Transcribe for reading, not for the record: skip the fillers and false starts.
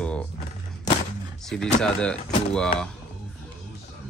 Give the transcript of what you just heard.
So see, these are the two.